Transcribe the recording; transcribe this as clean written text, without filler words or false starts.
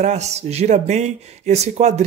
Trás, gira bem esse quadril.